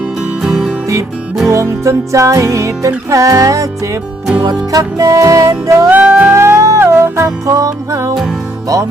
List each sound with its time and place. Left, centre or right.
0.4 s music: centre
1.5 s music: right
4.7 s music: right
5.9 s music: right
6.3 s music: right